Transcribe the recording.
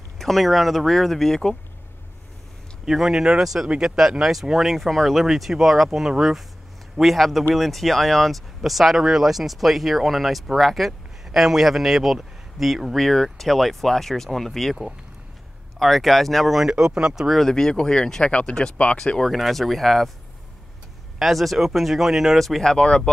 Coming around to the rear of the vehicle, you're going to notice that we get that nice warning from our Liberty 2-bar up on the roof. We have the Whelen T-Ions beside our rear license plate here on a nice bracket, and we have enabled the rear taillight flashers on the vehicle. All right guys, now we're going to open up the rear of the vehicle here and check out the Just Box It organizer we have. As this opens, you're going to notice we have our